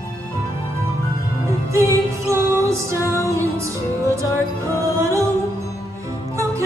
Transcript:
The ink flows down into a dark puddle. How can